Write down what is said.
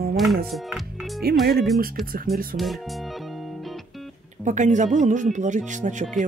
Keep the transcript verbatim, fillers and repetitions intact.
майонеза. И моя любимая специя хмели-сунели. Пока не забыла, нужно положить чесночок. Я